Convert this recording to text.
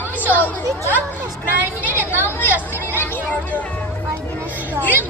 Olduğundan mermileri namluya sürülemiyordu. 100.